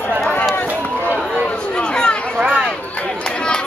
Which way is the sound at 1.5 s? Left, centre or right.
Centre.